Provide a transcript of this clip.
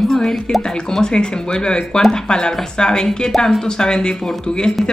Vamos a ver qué tal, cómo se desenvuelve, a ver cuántas palabras saben, qué tanto saben de portugués. Este